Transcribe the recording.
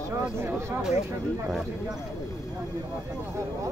Aí.